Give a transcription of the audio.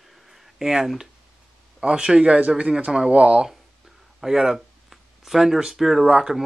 And I'll show you guys everything that's on my wall. I got a Fender Spirit of Rock and